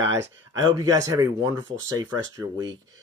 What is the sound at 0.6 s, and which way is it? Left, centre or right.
Speech, centre.